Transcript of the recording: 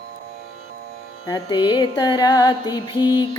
ನ ತೇತರಾತಿಭೀಕರಂ.